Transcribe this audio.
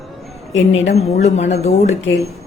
என்னிடம் முழு மனதோடு கேள்.